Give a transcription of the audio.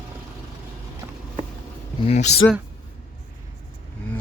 Ну все.